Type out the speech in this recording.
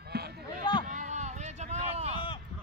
Leđa mala!